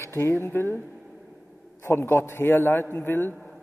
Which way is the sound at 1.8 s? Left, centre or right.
Left.